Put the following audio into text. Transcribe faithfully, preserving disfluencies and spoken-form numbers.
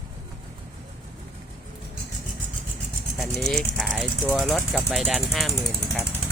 คันนี้ขายตัวรถกับใบดันห้าหมื่นครับ